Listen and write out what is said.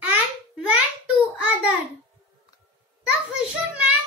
And went to other. The fisherman